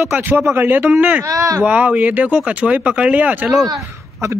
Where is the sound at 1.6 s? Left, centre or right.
Right.